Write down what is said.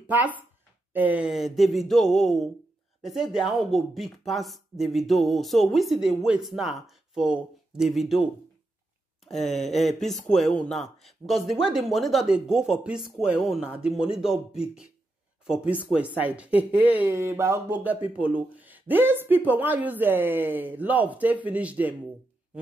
Pass Davido oh. They say their own go big pass Davido oh. So we see the wait now for Davido, P Square own now, because the way the money that they go for P Square own now, the money don't big for P Square side. Hey, my ogbonge people oh. These people want use the love to finish them oh.